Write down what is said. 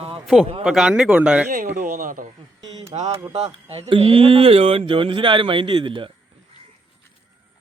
ഫോ, ഇപ്പൊ കണ്ണി കൊണ്ടുവരാൻ. ഇങ്ങോട്ട് പോന്നാട്ടോ. അയ്യോ, ജോൺസിനെ ആരും മൈൻഡ് ചെയ്തില്ല.